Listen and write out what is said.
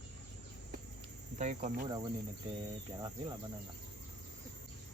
တၢ်ဂ့ၢ်ကီမ့ၢ်အိၣ်ဒီးအဝဲန့ၣ် နတဲပၠးထီၣ်သ့လီၤဘၣ်နီၤ.